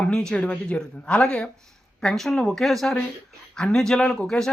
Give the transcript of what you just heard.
పంపిణీ చేయడం అయితే జరుగుతుంది. అలాగే పెన్షన్లు ఒకేసారి అన్ని జిల్లాలకు ఒకేసారి.